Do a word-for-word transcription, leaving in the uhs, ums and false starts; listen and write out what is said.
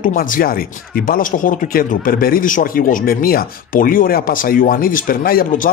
Του Ματζιάρη. Η μπάλα στο χώρο του κέντρου. Περμπερίδης ο αρχηγός με μία πολύ ωραία πάσα. Ιωαννίδης περνάει από τον